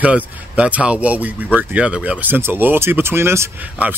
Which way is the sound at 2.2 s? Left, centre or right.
Right.